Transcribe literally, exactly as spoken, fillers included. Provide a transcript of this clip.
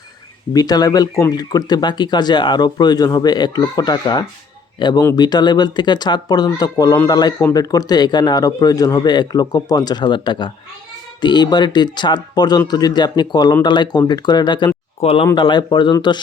Beta level complete করতে বাকি কাজে আরও প্রয়োজন হবে এক লক্ষ টাকা এবং বিটা লেভেল থেকে ছাদ পর্যন্ত কলম ডালাই কমপ্লিট করতে এখানে আরও প্রয়োজন হবে এক লক্ষ পঞ্চাশ হাজার টাকা। তো এই বাড়িটির ছাদ পর্যন্ত যদি আপনি কলম ডালাই কমপ্লিট করে রাখেন, কলম ডালাই পর্যন্ত।